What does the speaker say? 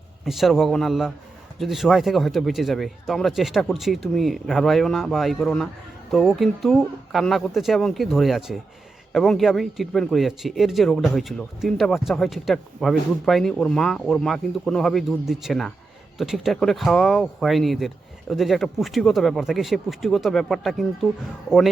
ঈশ্বর ভগবান আল্লাহ যদি সহায় থেকে হয়তো বেঁচে যাবে। তো আমরা চেষ্টা করছি, তুমি ঘাবড়াইও না বা ই করো না। তো ও কিন্তু কান্না করতেছে এবং কি ধরে আছে এবং কি আমি ট্রিটমেন্ট করে যাচ্ছি। এর যে রোগটা হয়েছিল, তিনটা বাচ্চা হয় ঠিকঠাকভাবে দুধ পায়নি। ওর মা কিন্তু কোনোভাবেই দুধ দিচ্ছে না। তো ঠিকঠাক করে খাওয়াও হয়নি এদের। ওদের যে একটা পুষ্টিগত ব্যাপার থাকে, সেই পুষ্টিগত ব্যাপারটা কিন্তু অনেক।